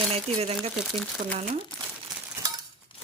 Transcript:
నేనైతే ఈ విధంగా తెప్పించుకున్నాను.